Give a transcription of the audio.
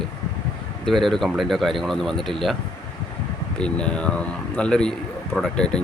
ഇതുവരെ ഒരു കംപ്ലൈൻറ്റോ കാര്യങ്ങളൊന്നും വന്നിട്ടില്ല. പിന്നെ നല്ലൊരു പ്രൊഡക്റ്റായിട്ട്.